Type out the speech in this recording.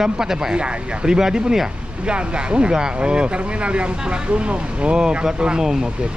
4 ya Pak ya? Iya. Pribadi pun ya? Enggak. Oh, enggak. Oh. Hanya terminal yang plat umum. Oh, plat umum. Oke.